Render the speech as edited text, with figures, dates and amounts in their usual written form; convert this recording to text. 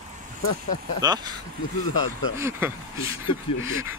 Да? Ну да.